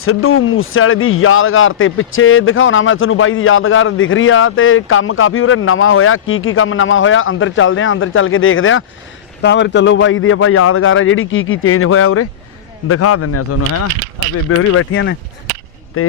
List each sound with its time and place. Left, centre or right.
0.0 s speech: left